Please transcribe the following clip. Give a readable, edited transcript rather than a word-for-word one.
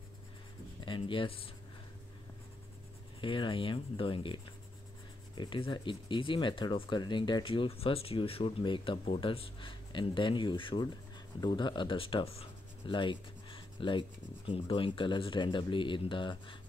And yes, here I am doing it. It is an easy method of coloring that you first you should make the borders and then you should do the other stuff, like doing colors randomly in the